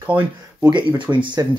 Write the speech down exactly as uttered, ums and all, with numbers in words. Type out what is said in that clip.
Kind will get you between seventy.